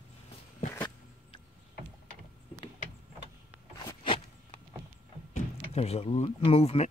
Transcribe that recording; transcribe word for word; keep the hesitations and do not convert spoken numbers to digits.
There's a movement.